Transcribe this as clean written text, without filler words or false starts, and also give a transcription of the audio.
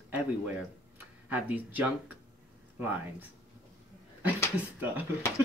Everywhere have these junk lines. I messed up.